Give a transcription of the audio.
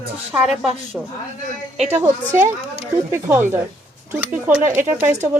550। এটা হচ্ছে toothpick holder, toothpick holder. এটার প্রাইসটা।